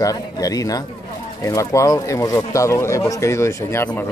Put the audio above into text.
Y harina, en la cual hemos querido diseñar más o